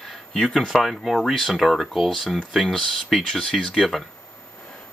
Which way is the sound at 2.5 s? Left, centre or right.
Centre.